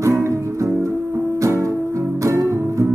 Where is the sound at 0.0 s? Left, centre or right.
Right.